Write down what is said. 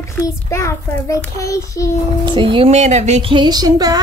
Piece bag for vacation. So you made a vacation bag?